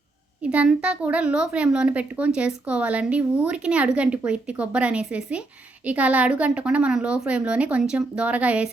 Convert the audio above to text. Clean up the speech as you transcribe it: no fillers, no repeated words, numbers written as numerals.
ఇదంతా కూడా లో ఫ్లేమ్లోనే పెట్టుకొని చేసుకోవాలండి. ఊరికినే అడుగంటిపోయిద్ది కొబ్బరి అనేసేసి. ఇక అలా అడుగంటకుండా మనం లో ఫ్లేమ్లోనే కొంచెం దోరగా వేసి.